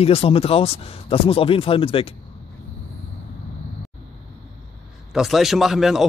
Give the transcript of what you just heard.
Ist noch mit raus. Das muss auf jeden Fall mit weg. Das gleiche machen wir dann auch.